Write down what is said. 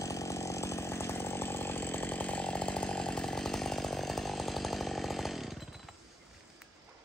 (no speech)